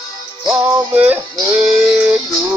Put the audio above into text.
Sol vermelho.